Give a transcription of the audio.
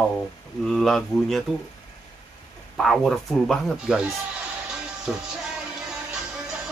Lagunya tuh powerful banget guys. Tuh.